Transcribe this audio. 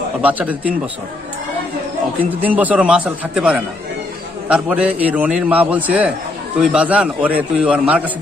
ওর বাচ্চাটা 3 বছর, ও কিন্তু 3 বছর মা ছাড়া থাকতে পারে না। তারপরে এই রনির মা বলছে, তুই বাজান ওরে তুই ওর মার কাছে।